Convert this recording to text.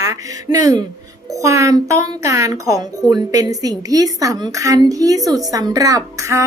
1. ความต้องการของคุณเป็นสิ่งที่สำคัญที่สุดสำหรับเขา